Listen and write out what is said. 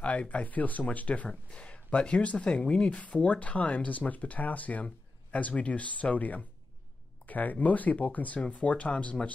I feel so much different. But here's the thing. We need 4 times as much potassium as we do sodium. Okay? Most people consume 4 times as much